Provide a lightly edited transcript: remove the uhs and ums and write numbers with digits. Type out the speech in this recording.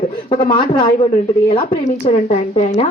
ఒక మాట రాయబడి ఉంటుంది. ఎలా ప్రేమించాడంటే అంటే ఆయన.